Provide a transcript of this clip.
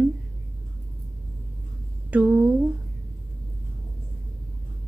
2.